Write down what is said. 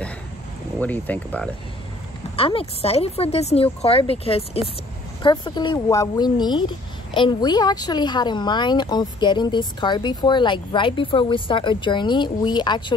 What do you think about it? I'm excited for this new car because it's perfectly what we need. And we actually had in mind of getting this car before, like right before we start a journey, we actually